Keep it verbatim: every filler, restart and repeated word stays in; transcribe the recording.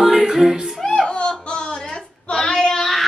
Eclipse. Oh, that's fire!